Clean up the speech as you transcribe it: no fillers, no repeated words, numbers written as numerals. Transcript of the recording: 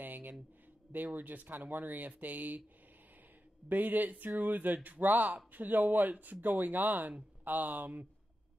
And they were just kind of wondering if they made it through the drop to know what's going on.